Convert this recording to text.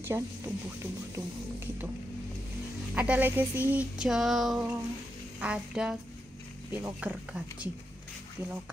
Hujan tumbuh, tumbuh, tumbuh begitu. Ada legasi hijau, ada pilo gergaji. Pilo.